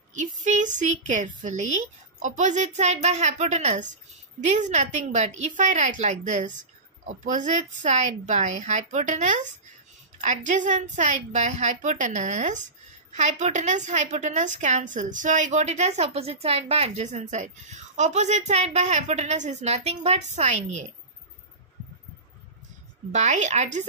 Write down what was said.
If we see carefully, opposite side by hypotenuse. This is nothing but, if I write like this, opposite side by hypotenuse, adjacent side by hypotenuse, hypotenuse, hypotenuse cancel. So I got it as opposite side by adjacent side. Opposite side by hypotenuse is nothing but sin A. By adjacent